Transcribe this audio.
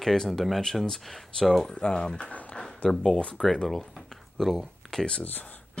Case and dimensions. So they're both great little cases.